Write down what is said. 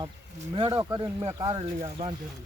મેળો કરીને મેં કારેલી આ બાંધેલી.